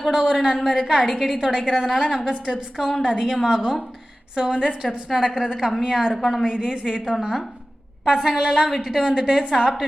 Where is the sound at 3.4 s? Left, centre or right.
Centre.